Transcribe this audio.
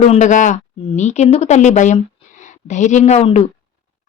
ఉండగా నీకెందుకు తల్లి భయం? ధైర్యంగా ఉండు.